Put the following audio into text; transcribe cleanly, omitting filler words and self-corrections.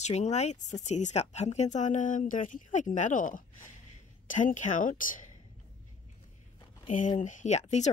String lights. Let's see, these got pumpkins on them. They're, I think, they're like metal. 10 count. And yeah, these are